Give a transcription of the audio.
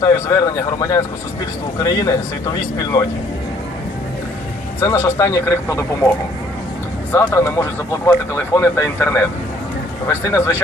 Звернення громадянського суспільства України світовій спільноті. Це наш останній крик про допомогу. Завтра нам можуть заблокувати телефони та інтернет, ввести надзвичайний.